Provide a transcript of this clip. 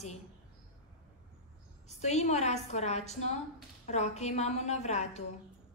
Stojimo razkoračno, roke imamo na vratu.